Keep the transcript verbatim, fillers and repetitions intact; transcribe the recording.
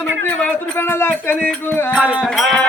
మంచి వాసులు పెనలాక్క నీకు.